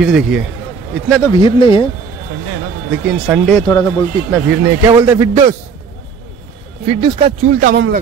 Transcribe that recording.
भीड़ देखिए, इतना तो भीड़ नहीं है, संडे है ना, लेकिन संडे थोड़ा सा बोल के इतना भीड़ नहीं है। क्या बोलते हैं फिरदौस? फिरदौस का चूल तमाम लग।